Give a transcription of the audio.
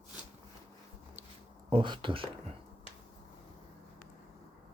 Off'tur.